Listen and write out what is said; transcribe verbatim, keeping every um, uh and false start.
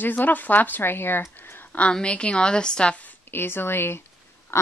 These little flaps right here, um, making all this stuff easily.